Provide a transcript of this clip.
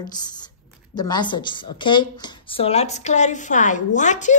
The messages, okay? So let's clarify. What